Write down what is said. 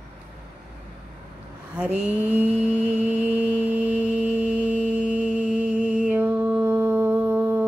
Hari.